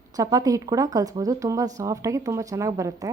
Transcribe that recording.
ಚಪಾತಿ ಹಿಟ್ಟು ಕೂಡ ಕಲಿಸ್ಬೋದು. ತುಂಬ ಸಾಫ್ಟಾಗಿ ತುಂಬ ಚೆನ್ನಾಗಿ ಬರುತ್ತೆ.